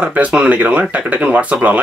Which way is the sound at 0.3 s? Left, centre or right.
Right.